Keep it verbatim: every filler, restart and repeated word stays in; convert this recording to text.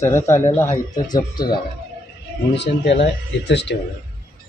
तरत आलेला हा इथं जप्त झाला म्हणून त्याला इथंच ठेवलं.